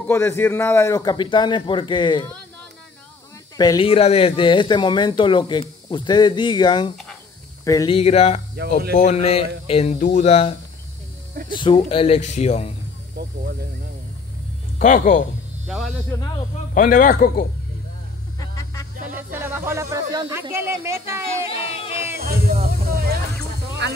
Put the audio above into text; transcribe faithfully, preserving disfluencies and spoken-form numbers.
Decir nada de los capitanes porque peligra desde este momento lo que ustedes digan, peligra o pone en duda su elección. Coco. Ya va lesionado, Coco. ¿Dónde vas, Coco? Se le, se le bajó la presión. A que le meta el, el, el...